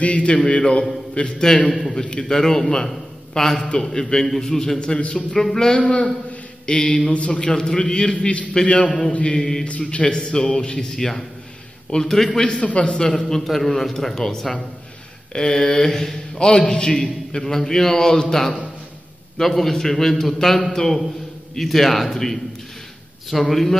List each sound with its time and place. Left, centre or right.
0.0 s a man's voice: left
1.7 s a man's voice: centre
2.0 s a man's voice: centre
4.7 s a man's voice: left
5.8 s a man's voice: left
9.4 s a man's voice: centre
9.7 s a man's voice: left; by 11.2 s centre
11.9 s a man's voice: left
13.0 s a man's voice: centre
23.5 s a man's voice: centre